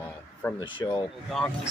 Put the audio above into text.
From the show. Donkey.